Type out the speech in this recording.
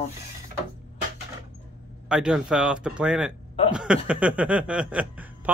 I done fell off the planet.